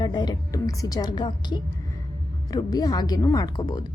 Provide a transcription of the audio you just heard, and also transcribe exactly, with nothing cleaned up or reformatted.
Direct mixie ಜಾರ್ಗೆ ಹಾಕಿ ರುಬ್ಬಿ ಹಾಗೇನೂ ಮಾಡ್ಕೋಬೋದು.